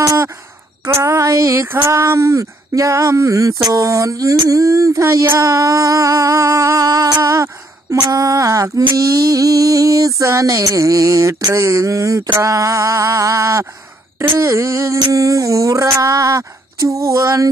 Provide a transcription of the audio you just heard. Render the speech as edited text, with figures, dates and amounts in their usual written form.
ใกล้คำยำสนธยา มากมีเสน่ห์ตรึงตรา ตรึงอุราชวน